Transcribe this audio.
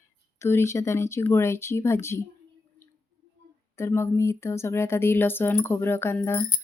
तुरीच्या दाण्याची गोळ्याची भाजी. तर मग मी इथं सगळ्यात आधी लसण, खोबरं, कांदा.